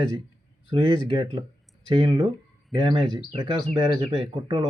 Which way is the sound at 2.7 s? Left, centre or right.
Centre.